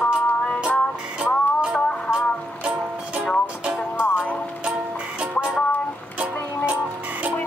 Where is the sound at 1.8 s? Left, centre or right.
Centre.